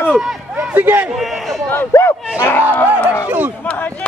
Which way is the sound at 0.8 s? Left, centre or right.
Right.